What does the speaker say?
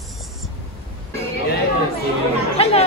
Hello.